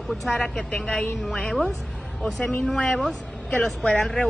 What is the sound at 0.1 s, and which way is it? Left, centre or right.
Speech, centre.